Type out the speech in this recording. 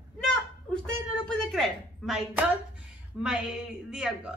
No, usted no lo puede creer. My God, my dear God.